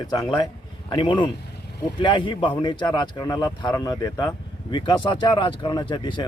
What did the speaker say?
चांगला आहे आणि म्हणून कुठल्याही भावनेच्या राजकारणाला थारा न देता विकासाच्या राजकारणाच्या दिशेने.